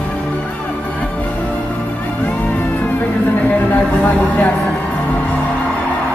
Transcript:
Two fingers in the air tonight for Michael Jackson.